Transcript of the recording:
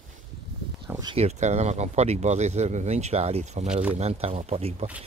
Most hirtelen nem akarom, padikba azért nincs leállítva, mert azért mentem a padikba.